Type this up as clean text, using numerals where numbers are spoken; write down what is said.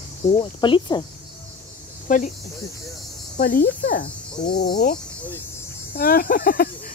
О, это полиция? Полиция? Ого.